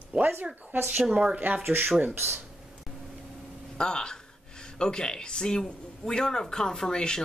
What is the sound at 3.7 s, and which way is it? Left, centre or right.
Speech, left.